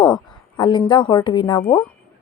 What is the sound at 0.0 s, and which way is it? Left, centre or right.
A woman's voice, centre.